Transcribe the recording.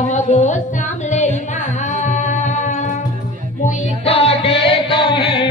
ଗୋ ସାମଲେଇ ମା। ମୁଇଁ କାହାକେ କହେ।